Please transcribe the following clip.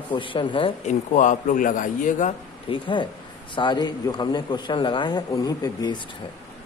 Question है, इनको आप लोग लगाइएगा, ठीक है। सारे जो हमने क्वेश्चन लगाए हैं उन्हीं पे बेस्ड है।